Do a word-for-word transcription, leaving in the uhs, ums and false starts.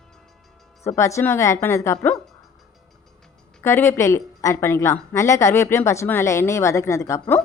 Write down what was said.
So பச்சை மிளகாய் add பண்ணதுக்கப்புறம் கருவேப்பிலை ஆட் பண்ணிக்கலாம். நல்லா கருவேப்பிலையும் பச்சை மிளகாய் நல்லா எண்ணெயை வதக்குனதுக்கப்புறம்.